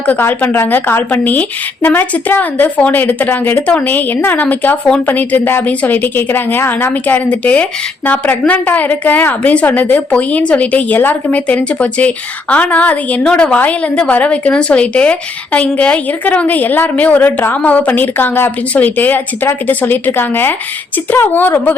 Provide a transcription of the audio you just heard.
கால் பண்றாங்க. கால் பண்ணி நம்ம சித்ரா வந்து போனை எடுத்துறாங்க. எடுத்த உடனே என்ன அனாமிகா ஃபோன் பண்ணிட்டு இருந்த அப்படின்னு சொல்லிட்டு கேட்குறாங்க. அனாமிகா இருந்துட்டு நான் ப்ரெக்னெண்டா இருக்கேன் அப்படின்னு சொன்னது பொய்ன்னு சொல்லிட்டு எல்லாருக்குமே தெரிஞ்சு போச்சு. ஆனா அது என்னோட வாயிலிருந்து வர வைக்கணும்னு சொல்லிட்டு இங்க இருக்கிறவங்க எல்லாருமே ஒரு டிராமாவை பண்ணியிருக்காங்க அப்படின்னு சொல்லிட்டு சித்ரா கிட்ட சொல்லிட்டு இருக்காங்க. சித்ராவும் ரொம்ப